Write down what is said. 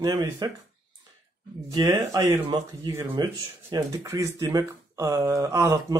Näme diýsek? G aýyrmak 23, ýagny decrease diýmek azaltmak.